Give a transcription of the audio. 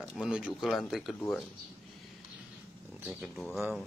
Menuju ke lantai kedua. Lantai kedua.